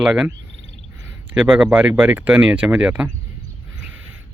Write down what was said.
लागन. हे बघा, बारीक बारीक तण आहे याच्यामध्ये आता.